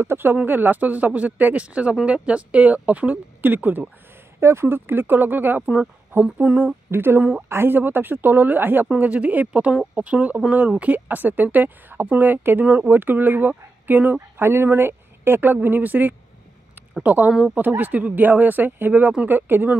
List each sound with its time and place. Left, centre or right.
0.0 s speech: right
4.4 s speech: right
5.7 s speech: centre
6.9 s speech: right
8.9 s speech: centre
17.3 s speech: centre
17.6 s speech: right